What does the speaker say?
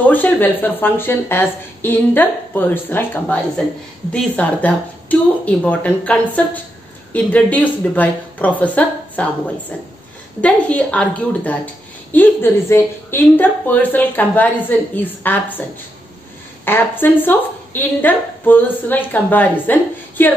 Social welfare function as interpersonal comparison. These are the two important concepts introduced by Professor Samuelson. Then he argued that if there is a interpersonal comparison is absent, absence of interpersonal comparison, here.